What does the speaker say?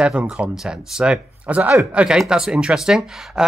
content. So I was like, oh, okay, that's interesting.